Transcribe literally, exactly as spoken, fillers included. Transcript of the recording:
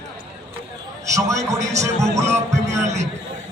সময় গড়িয়েছে Bagula premier league.